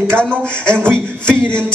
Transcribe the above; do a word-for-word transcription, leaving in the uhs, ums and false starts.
Chicano, and we feed into.